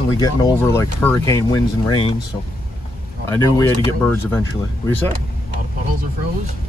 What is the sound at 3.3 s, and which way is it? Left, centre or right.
Speech, centre.